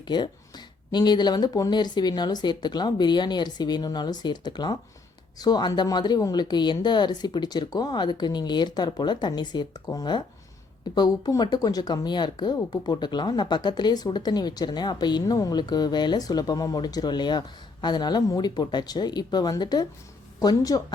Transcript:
நீங்கள் இதில் வந்து பொன்னி அரிசி வேணாலும் சேர்த்துக்கலாம், பிரியாணி அரிசி வேணும்னாலும் சேர்த்துக்கலாம். ஸோ அந்த மாதிரி உங்களுக்கு எந்த அரிசி பிடிச்சிருக்கோ அதுக்கு நீங்கள் ஏற்றாற் போல் தண்ணி சேர்த்துக்கோங்க. இப்போ உப்பு மட்டும் கொஞ்சம் கம்மியாக இருக்குது, உப்பு போட்டுக்கலாம். நான் பக்கத்துலேயே சுடு தண்ணி வச்சுருந்தேன். அப்போ இன்னும் உங்களுக்கு வேலை சுலபமாக முடிஞ்சிடும் இல்லையா, அதனால் மூடி போட்டாச்சு. இப்போ வந்துட்டு கொஞ்சம்